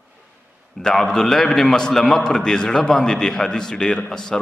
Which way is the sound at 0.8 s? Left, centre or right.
Centre.